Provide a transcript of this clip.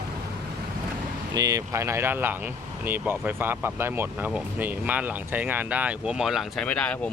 นี่ภายในด้านหลังนี่เบาะไฟฟ้าปรับได้หมดนะครับผมนี่ม่านหลังใช้งานได้ หัวหมอนหลังใช้ไม่ได้ครับผม